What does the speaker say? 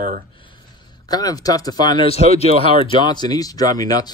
Kind of tough to find. There's Hojo Howard Johnson. He used to drive me nuts.